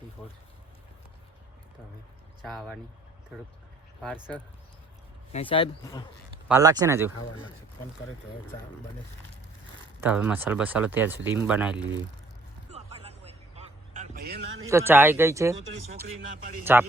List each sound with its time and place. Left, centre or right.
2.4 s speech: centre
5.3 s speech: centre
6.5 s speech: centre
10.0 s speech: centre
12.7 s a sound: centre
14.7 s speech: centre
16.7 s speech: centre